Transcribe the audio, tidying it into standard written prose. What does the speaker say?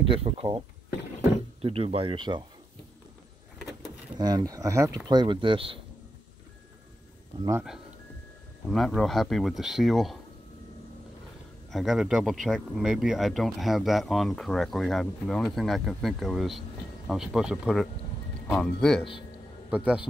Difficult to do by yourself. And I have to play with this. I'm not real happy with the seal. I got to double check. Maybe I don't have that on correctly. The only thing I can think of is I'm supposed to put it on this, but that's